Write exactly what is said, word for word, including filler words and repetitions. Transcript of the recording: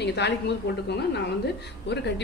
நீங்கள் தாளிக்கும் போது போட்டுக்கோங்க. நான் வந்து ஒரு கட்டி.